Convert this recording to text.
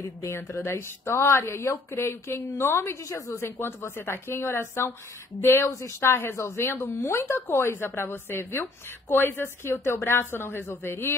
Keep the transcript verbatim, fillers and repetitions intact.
Dentro da história. E eu creio que em nome de Jesus, enquanto você está aqui em oração, Deus está resolvendo muita coisa para você, viu? Coisas que o teu braço não resolveria.